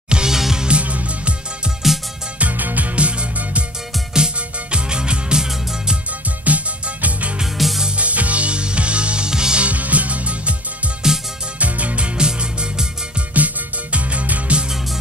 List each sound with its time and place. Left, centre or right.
0.1 s music: centre
0.7 s music: right
1.8 s music: centre
2.5 s music: right
3.0 s music: right
6.4 s music: right
7.5 s music: centre
8.0 s music: right; by 9.6 s centre
9.6 s music: right
11.0 s music: centre
11.6 s music: right
13.4 s music: right